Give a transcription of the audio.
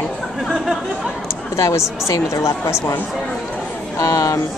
But that was same with their LabQuest 1.